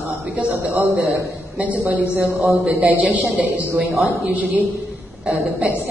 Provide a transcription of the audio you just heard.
Because of all the metabolism, all the digestion that is going on, usually the pets.